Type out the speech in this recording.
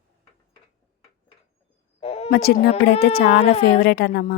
మా చిన్నప్పుడైతే చాలా ఫేవరెట్ అన్నమాట.